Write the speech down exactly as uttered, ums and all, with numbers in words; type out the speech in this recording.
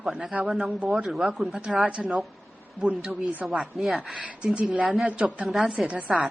ก่อนนะคะว่าน้องโบ๊ทหรือว่าคุณภัทรชนกบุญทวีสวัสดิ์เนี่ยจริงๆแล้วเนี่ยจบทางด้านเศรษฐศาสตร์